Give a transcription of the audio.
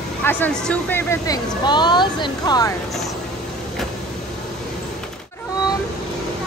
Hassan's two favorite things, balls and cars. Home.